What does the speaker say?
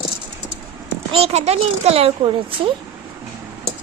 আমি এখানেও নীল কালার করেছি।